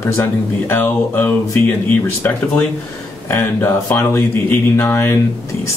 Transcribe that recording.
Representing the L, O, V, and E respectively. And finally, the 89, the